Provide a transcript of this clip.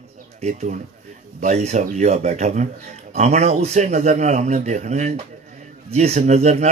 ये तो बाजी साहब जी बैठा मैं, हमना उसे नज़र नाल हमने देखना है जिस नज़र नाल।